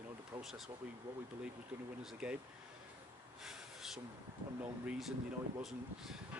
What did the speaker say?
The process, what we believed was going to win us the game. For some unknown reason, it wasn't.